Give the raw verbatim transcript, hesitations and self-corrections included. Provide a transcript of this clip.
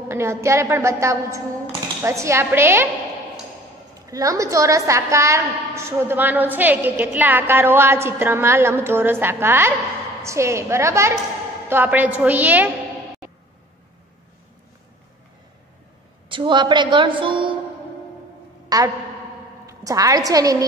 અને અત્યારે પણ બતાવું છું. પછી આપણે લંબચોરસ આકાર શોધવાનો છે કે કેટલા આકારો આ ચિત્રમાં લંબચોરસ આકાર છે, બરાબર? તો આપણે જોઈએ. જો આપણે ગણશું, આ ઝાડ છે એની.